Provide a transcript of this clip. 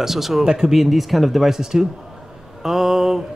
So that could be in these kind of devices too?